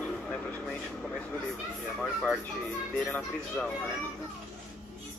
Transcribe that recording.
Né, praticamente no começo do livro, que a maior parte dele é na prisão, né?